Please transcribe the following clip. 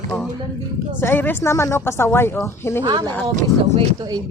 Oh. Si Iris naman, oh, pasaway, oh. Hinihila ako. Office away to.